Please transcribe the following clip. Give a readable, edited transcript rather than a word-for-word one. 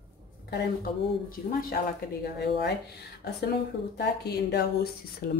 Kareem qabow wejiga maasha Allah ka dhigayo waaye. Asna wuxuu wataa kii indhaha hoostiisa la.